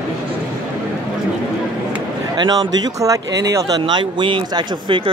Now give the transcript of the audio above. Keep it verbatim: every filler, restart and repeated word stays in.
And um, do you collect any of the Nightwing's action figure?